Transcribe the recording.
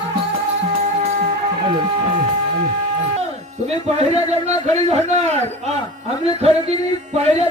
तुम्ही पायऱ्या करणार, खडी झाडणार. आम्ही खडकीनी पायऱ्या.